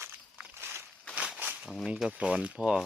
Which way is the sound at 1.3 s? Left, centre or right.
Right.